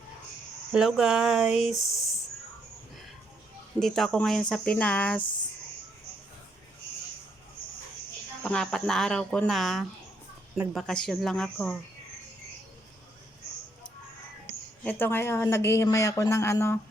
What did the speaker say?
Hello guys! Dito ako ngayon sa Pinas. Pangapat na araw ko na. Nagbakasyon lang ako. Ito ngayon, naghihimay ako ng ano,